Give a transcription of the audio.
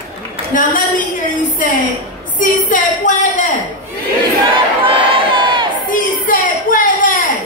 Now let me hear you say, "Si se puede." Si se puede. Si se puede.